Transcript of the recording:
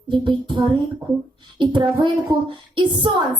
Любіть тваринку, і травинку, і сонце.